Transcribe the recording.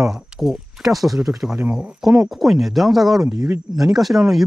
こう、キャストするときとかでも、ここにね、段差があるんで、何かしらの指